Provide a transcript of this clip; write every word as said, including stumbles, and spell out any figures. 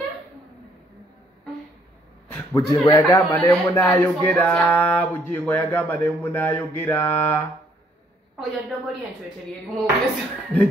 Bugingo yagamba naye munaayogera, Bugingo yagamba naye munaayogera. Oyo ddogo ly'entwete lyerimuwogeza.